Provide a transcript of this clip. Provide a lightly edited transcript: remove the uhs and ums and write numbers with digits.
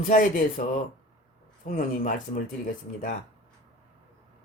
은사에 대해서 성령님 말씀을 드리겠습니다.